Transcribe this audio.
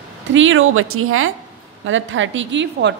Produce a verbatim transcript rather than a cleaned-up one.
Three row बची है, मतलब थर्टी की, फोर्टी।